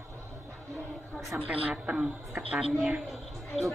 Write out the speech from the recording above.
Sampai mateng ketannya.